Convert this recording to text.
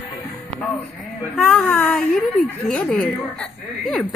Ha ha, you didn't get it. You're